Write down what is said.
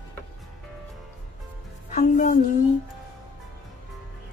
학명이.